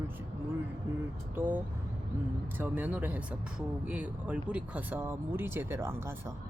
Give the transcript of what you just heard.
물도 저면으로 해서 푹, 이 얼굴이 커서 물이 제대로 안 가서.